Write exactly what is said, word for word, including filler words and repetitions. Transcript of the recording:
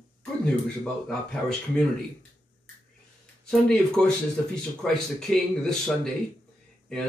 Good news about our parish community. Sunday, of course, is the Feast of Christ the King this Sunday. And